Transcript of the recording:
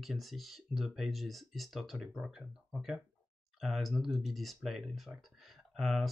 You can see the page is totally broken, okay? It's not going to be displayed, in fact.